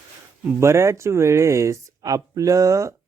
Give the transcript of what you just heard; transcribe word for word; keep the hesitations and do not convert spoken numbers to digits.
बऱ्याच वेळेस आपलं.